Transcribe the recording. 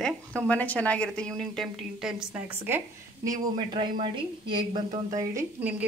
ತುಂಬಾ ಚೆನ್ನಾಗಿರುತ್ತೆ evening time, tea time ಸ್ನ್ಯಾಕ್ಸ್ಗೆ. ನೀವು ಒಮ್ಮೆ ಟ್ರೈ ಮಾಡಿ ಹೇಗೆ ಬಂತು ಅಂತ ಹೇಳಿ. ನಿಮಗೆ.